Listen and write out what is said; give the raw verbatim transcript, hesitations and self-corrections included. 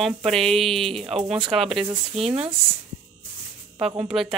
Comprei algumas calabresas finas para completar.